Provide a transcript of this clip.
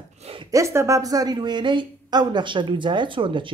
ئێستا با بزانین وێنەی ئەو نەخشە دووجایە چۆن دەچێت.